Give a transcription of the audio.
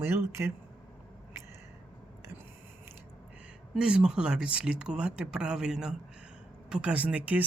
Помилки. Не змогла відслідкувати правильно показники.